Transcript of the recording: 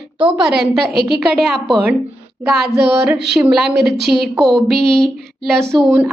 तोपर्यंत एकीकडे आपण गाजर, शिमला मिरची, कोबी, लसूण.